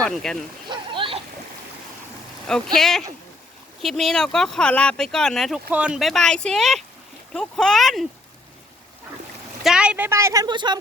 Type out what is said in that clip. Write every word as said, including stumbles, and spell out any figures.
ผ่อนกัน โอเค คลิปนี้เราก็ขอลาไปก่อนนะทุกคน บ๊ายบายสิ ทุกคน ใจบ๊ายบายท่านผู้ชม